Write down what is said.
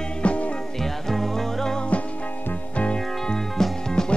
Te adoro.